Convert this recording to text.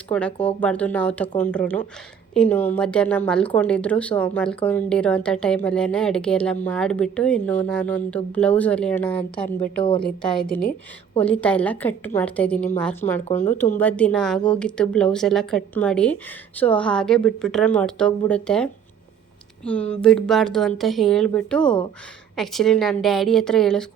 ಕೊಡೋಕೆ ಹೋಗ್ಬಾರ್ದು ನಾವು ತಗೊಂಡ್ರು. ಇನ್ನು ಮಧ್ಯಾಹ್ನ ಮಲ್ಕೊಂಡಿದ್ರು. ಸೊ ಮಲ್ಕೊಂಡಿರೋಂಥ ಟೈಮಲ್ಲೇ ಅಡುಗೆ ಎಲ್ಲ ಮಾಡಿಬಿಟ್ಟು ಇನ್ನು ನಾನೊಂದು ಬ್ಲೌಸ್ ಹೊಲಿಯೋಣ ಅಂತ ಅಂದ್ಬಿಟ್ಟು ಹೊಲಿತಾ ಇದ್ದೀನಿ. ಹೊಲಿತಾ ಇಲ್ಲ, ಕಟ್ ಮಾಡ್ತಾಯಿದ್ದೀನಿ ಮಾರ್ಕ್ ಮಾಡಿಕೊಂಡು. ತುಂಬ ದಿನ ಆಗೋಗಿತ್ತು ಬ್ಲೌಸೆಲ್ಲ ಕಟ್ ಮಾಡಿ. ಸೊ ಹಾಗೆ ಬಿಟ್ಬಿಟ್ರೆ ಮರ್ತೋಗ್ಬಿಡುತ್ತೆ, ಬಿಡಬಾರ್ದು ಅಂತ ಹೇಳಿಬಿಟ್ಟು ಆ್ಯಕ್ಚುಲಿ ನಾನು ಡ್ಯಾಡಿ ಹತ್ರ.